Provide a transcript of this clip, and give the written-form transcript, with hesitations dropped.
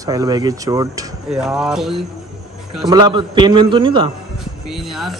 साहिल भाई की चोट यार, तो मतलब पेन when तो नहीं था? पेन यार।